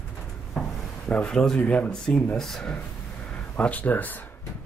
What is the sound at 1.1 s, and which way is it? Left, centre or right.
Speech, centre.